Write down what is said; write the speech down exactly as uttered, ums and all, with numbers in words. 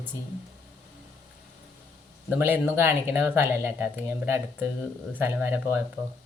നമ്മളെന്നും കാണിക്കുന്ന സ്ഥലമല്ല കേട്ടോ അത്. ഞാൻ ഇവിടെ അടുത്ത് സ്ഥലം വരെ പോയപ്പോൾ.